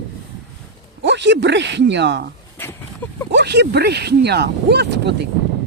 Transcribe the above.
Ох і брехня. Ох і брехня, господи.